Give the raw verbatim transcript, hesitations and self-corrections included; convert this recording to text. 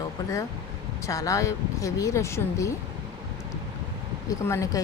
లోపల చాలా heavy rush ఉంది. ఇక మనకి.